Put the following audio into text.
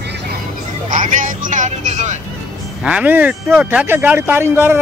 हामी त्यो ठ्याक्कै गाडी पार्किङ गरेर।